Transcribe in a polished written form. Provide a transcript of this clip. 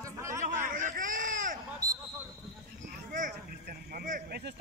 Eso es.